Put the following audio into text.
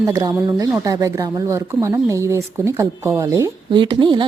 100 గ్రాముల నుండి 150 గ్రాముల వరకు మనం నెయ్యి వేసుకుని కలుపుకోవాలి. వీటిని ఇలా